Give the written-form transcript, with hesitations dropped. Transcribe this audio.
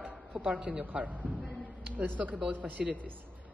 For parking your car. Let's talk about facilities.